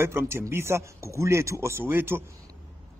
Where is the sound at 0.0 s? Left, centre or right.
Right.